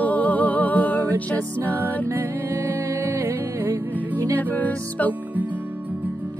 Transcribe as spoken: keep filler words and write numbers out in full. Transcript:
A chestnut mare, he never spoke.